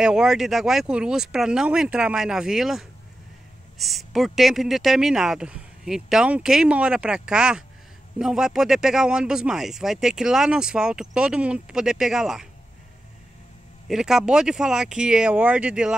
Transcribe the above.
É ordem da Guaicurus para não entrar mais na vila por tempo indeterminado. Então, quem mora para cá não vai poder pegar ônibus mais. Vai ter que ir lá no asfalto, todo mundo poder pegar lá. Ele acabou de falar que é ordem de lá.